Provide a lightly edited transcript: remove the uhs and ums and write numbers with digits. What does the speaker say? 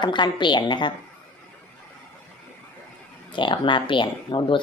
ทำการเปลี่ยนนะครับ แกะออกมาเปลี่ยนเราดู